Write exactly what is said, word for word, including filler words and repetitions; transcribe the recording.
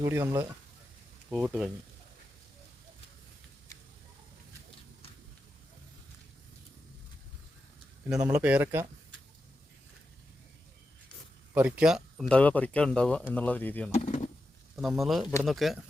കൂടി നമ്മൾ പൂവിട്ട് കഴിഞ്ഞു. പിന്നെ നമ്മൾ പേരക്ക പറിക്കുക ഉണ്ടാവുക പറിക്കുക ഉണ്ടാവുക എന്നുള്ള രീതിയാണ്. അപ്പം നമ്മൾ ഇവിടെ നിന്നൊക്കെ.